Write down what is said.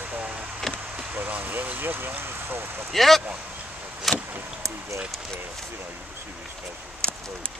But on the other, yeah, we only install a couple Yep. Once. Okay. Do that, you know, you can see these guys are very